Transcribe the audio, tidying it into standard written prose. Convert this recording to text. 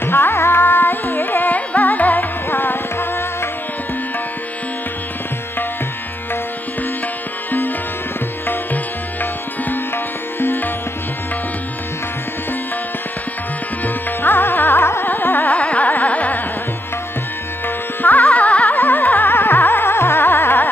आई रे बदरिया।